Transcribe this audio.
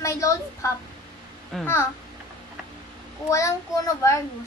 May lollipop. Huh? Walang coronavirus.